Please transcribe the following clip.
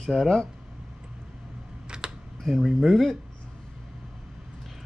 Set up and remove it.